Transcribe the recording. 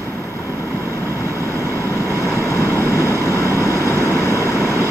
(no speech)